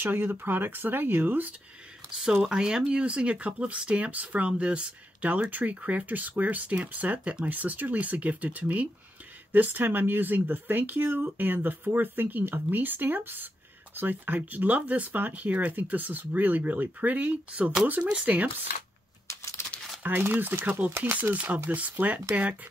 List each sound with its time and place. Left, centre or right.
0.0 s speech: right
2.4 s speech: centre
19.2 s a sound: left
20.0 s speech: right